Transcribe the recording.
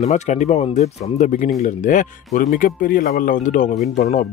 இந்த மேட்ச் கண்டிப்பாக வந்து ஃப்ரம் the பிகினிங்லேருந்து ஒரு மிகப்பெரிய லெவலில் வந்துட்டு அவங்க வின் பண்ணணும்.